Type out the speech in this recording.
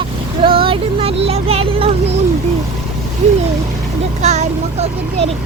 Road നല്ല വെള്ളമുണ്ട്. ഇത് കാൽമക്കൊക്കെ.